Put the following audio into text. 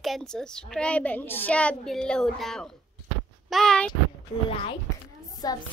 And subscribe and share below down. Bye. Like, subscribe.